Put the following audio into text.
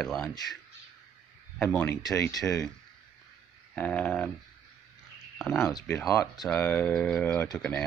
Had lunch. Had morning tea too. I know it was a bit hot, so I took an